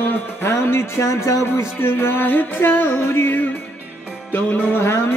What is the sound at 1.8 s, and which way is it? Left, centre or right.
Music, left.